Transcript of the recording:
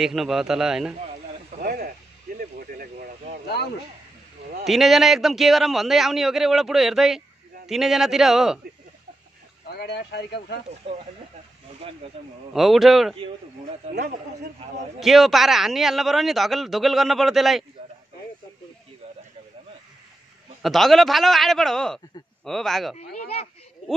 देख्नुभयो तल हैन। तिनैजना एकदम के गरौँ भन्दै आउने हो के रे, वडा पुडो हेर्दै तिनैजनातिर हो। हो उठ्यो। के हो पारा हानिहाल्नु पर्यो नि, धकेल धोकेल गर्नु पर्यो त्यसलाई। धकेलो फालो आडेबाट हो भागो।